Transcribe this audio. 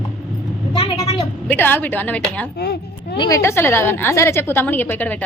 Bit ఆగు bit, అన్న పెట్టని ఆగు. నీకు పెట్టొస్తలేదా? సరే చెప్పు, తమ్మునికి చెప్పు ఎక్కడ పెట్టాలి.